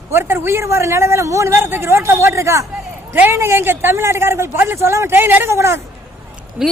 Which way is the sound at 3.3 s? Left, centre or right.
Right.